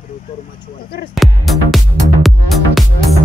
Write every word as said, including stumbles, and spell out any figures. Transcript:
Productor Macho Alfa.